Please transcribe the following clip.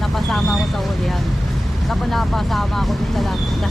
Napasama ako sa hulihan. Napasama ako dun sa